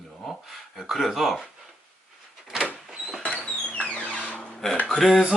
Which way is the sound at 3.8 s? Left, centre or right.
Left.